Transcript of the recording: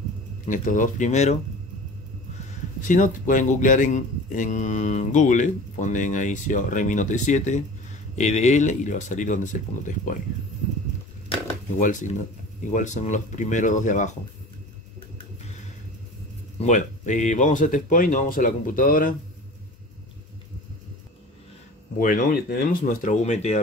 En estos dos primero. Si no, pueden googlear en Google, ponen ahí Redmi Note 7 EDL y le va a salir donde es el punto test point. Igual, si no, igual son los primeros dos de abajo. Bueno, vamos a test point, vamos a la computadora. Bueno, ya tenemos nuestra UMT.